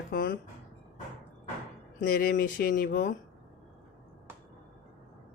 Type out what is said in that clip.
এখন নেড়ে মিশিয়ে নিব।